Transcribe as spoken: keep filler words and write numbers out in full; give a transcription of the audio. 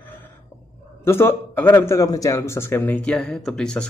दोस्तों, अगर अभी तक आपने चैनल को सब्सक्राइब नहीं किया है तो प्लीज़ सब्सक्राइब।